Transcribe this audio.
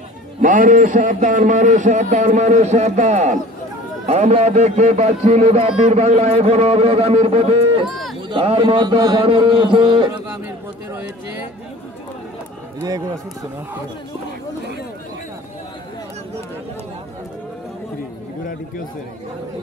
মানুষ সাবধান, মানুষ সাবধান, মানুষ সাবধান। আমরা দেখতে পাচ্ছি মুদাব্বির বাংলা এখন অগ্রগামীর পথে, তার মধ্যখানে রয়েছে। অগ্রগামীর পথে রয়েছে।